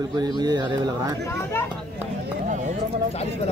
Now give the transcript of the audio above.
बिल्कुल ये हरे में लग रहा है।